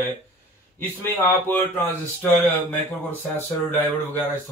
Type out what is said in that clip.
है। इसमें आप transistor, micro processor, diode वगैरह।